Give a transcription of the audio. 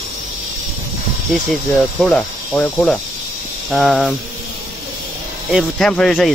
This is a cooler, oil cooler. If temperature is